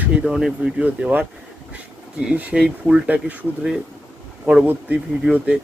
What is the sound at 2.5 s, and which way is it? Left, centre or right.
Speech, centre.